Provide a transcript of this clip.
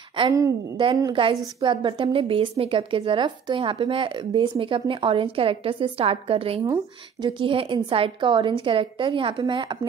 And then guys उसके बाद बढ़ते हैं अपने बेस मेकअप की तरफ। तो यहाँ पे मैं बेस मेकअप अपने ऑरेंज कैरेक्टर से स्टार्ट कर रही हूँ, जो कि है इनसाइड का ऑरेंज कैरेक्टर। यहाँ पे मैं अपने